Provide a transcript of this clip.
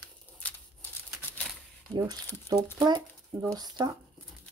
Još su tople, dosta.